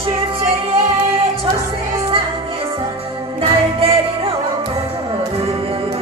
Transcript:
60세에 저 세상에서 날 데리러 오거든.